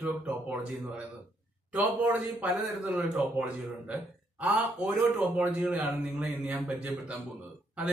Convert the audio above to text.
Network topology എന്ന് പറയുന്നത്. Topology പലതരത്തിലുള്ള ടോപ്പോളജികളുണ്ട്. ആ ഓരോ ടോപ്പോളജികളെയാണ് നിങ്ങളെ ഇന്ന് ഞാൻ പരിചയപ്പെടുത്താൻ പോകുന്നത്.